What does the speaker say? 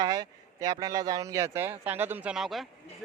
आहे ते आपल्याला जाणून घ्यायचं आहे. सांगा, तुमचं नाव काय?